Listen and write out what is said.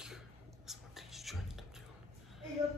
Смотрите, что они там делают.